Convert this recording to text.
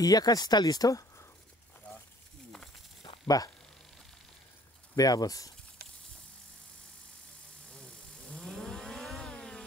¿Y ya casi está listo? Va. Veamos.